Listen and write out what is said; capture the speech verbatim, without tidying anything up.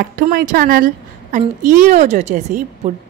Back to my channel. And ఈరోజు వచ్చేసి.